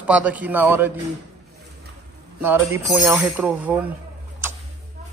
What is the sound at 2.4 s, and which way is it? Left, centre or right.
Speech, centre.